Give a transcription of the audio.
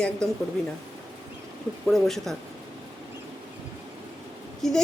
একদম করবি না, চুপ করে বসে থাক। কি?